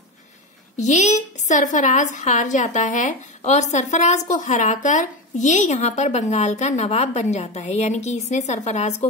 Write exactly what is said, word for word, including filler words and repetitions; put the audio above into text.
ये सरफराज हार जाता है और सरफराज को हराकर ये यहाँ पर बंगाल का नवाब बन जाता है, यानी कि इसने सरफराज को।